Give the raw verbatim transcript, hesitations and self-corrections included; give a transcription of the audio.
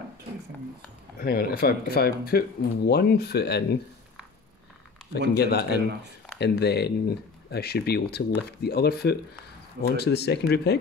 Two things. Hang on, if I if I put one foot in, if I can get that One foot in's good in, enough. and then I should be able to lift the other foot onto the secondary peg.